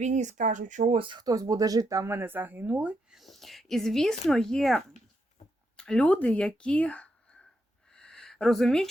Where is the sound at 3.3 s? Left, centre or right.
Centre.